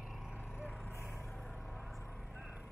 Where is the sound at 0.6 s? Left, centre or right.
Left.